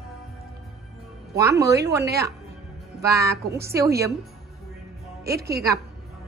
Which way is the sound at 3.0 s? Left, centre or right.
Centre.